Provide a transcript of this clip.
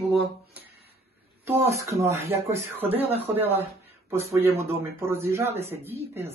Було тоскно, якось ходила, ходила по своєму домі, пороз'їжджалися діти.